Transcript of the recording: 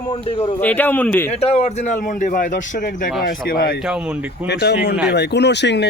মন্ডি গরু ভাই। এটাও মুন্ডি। এটাও অরিজিনাল মন্ডি ভাই, দর্শক দেখো আজকে ভাই। এটাও মুন্ডি, কোনো শিং এটাও মন্ডি নাই। ভাই, কোনো শিং নেই।